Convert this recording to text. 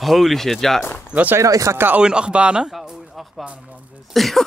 Holy shit, ja. Wat zei je nou? Ik ga KO in achtbanen? KO in achtbanen, man. Dus.